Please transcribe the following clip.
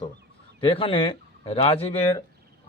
তো এখানে রাজীবের